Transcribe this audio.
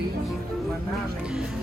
Manami.